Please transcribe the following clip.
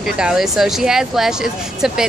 So she has lashes to fit.